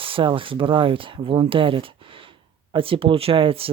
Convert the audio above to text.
Селах збирають, волонтерять. А ці, виходить,